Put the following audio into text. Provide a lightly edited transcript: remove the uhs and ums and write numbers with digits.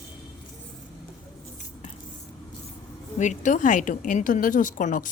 Width height ఎంత ఉందో చూసుకోండి ఒకసారి.